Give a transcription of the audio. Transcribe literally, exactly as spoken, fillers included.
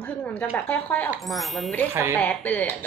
ผึ้งมันก็แบบค่อยๆออกมา มันไม่ได้ splash ไปเลยอะ